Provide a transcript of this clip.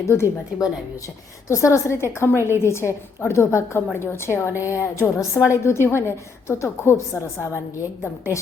દૂધીમાંથી બનાવ્યું છે. તો સરસ રીતે ખમણી લીધી છે, અડધો ભાગ ખમણ્યો છે અને જો રસવાળી દૂધી હોય ને તો ખૂબ સરસ આ વાનગી એકદમ ટેસ્ટી.